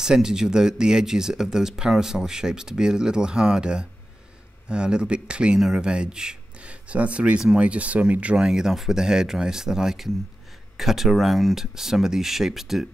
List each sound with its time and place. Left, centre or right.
0.0 s speech: centre